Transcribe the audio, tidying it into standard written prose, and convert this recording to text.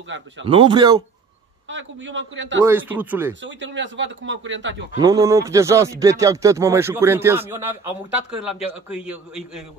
Nu vreau. Hai, cum eu m-am curentat. Băi, struțule. Să uite lumea să vadă cum m-am curentat eu. Nu, nu, nu, că deja beteag tot, mă mai și curentez. Eu am uitat că.